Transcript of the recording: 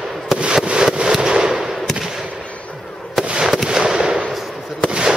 Das ist die Viertel.